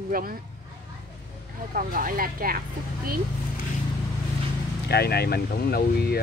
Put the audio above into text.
Rụng, hay còn gọi là trà phúc kiến. Cây này mình cũng nuôi.